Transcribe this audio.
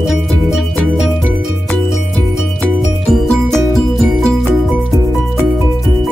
(no speech)